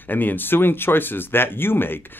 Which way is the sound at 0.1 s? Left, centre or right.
Left.